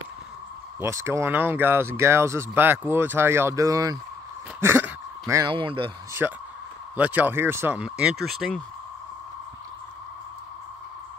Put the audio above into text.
What's going on, guys and gals? It's Backwoods. How y'all doing? Man, I wanted to let y'all hear something interesting.